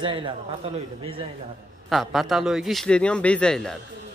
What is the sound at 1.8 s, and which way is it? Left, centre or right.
A man's voice, centre.